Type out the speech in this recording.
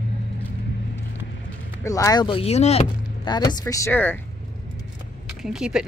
Reliable unit, that is for sure. Can keep it